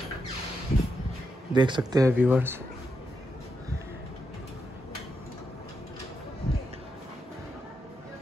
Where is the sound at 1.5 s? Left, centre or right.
Centre.